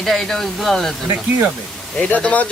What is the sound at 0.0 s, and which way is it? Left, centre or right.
Speech, centre.